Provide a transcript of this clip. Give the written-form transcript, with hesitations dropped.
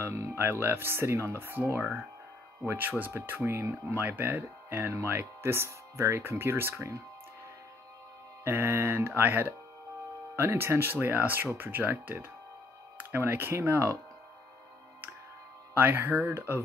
I left sitting on the floor, which was between my bed and this very computer screen. And I had unintentionally astral projected. And when I came out, I heard a